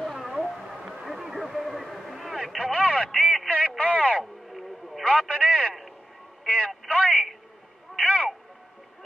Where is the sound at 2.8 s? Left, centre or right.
Centre.